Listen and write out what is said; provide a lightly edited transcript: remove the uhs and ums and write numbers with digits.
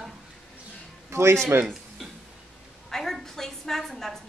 Policeman. I heard placemats and that's